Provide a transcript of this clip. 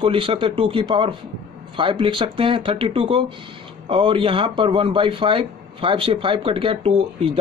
को लिख सकते हैं 2 की पावर 5 लिख सकते हैं 32 को, और यहाँ पर 1/5, 5 से 5 कट गया, 2 is the.